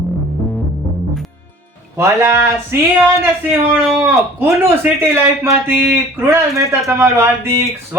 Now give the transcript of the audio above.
વાલા સિંહ અને સિંહણો, કુનુ સિટી લાઈફમાંથી કૃણાલ મહેતા તમારું હાર્દિક.